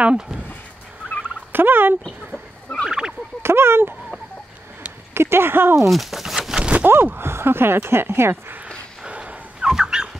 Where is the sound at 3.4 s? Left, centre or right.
Right.